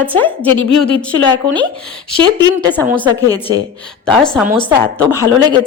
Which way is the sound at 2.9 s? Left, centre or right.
Centre.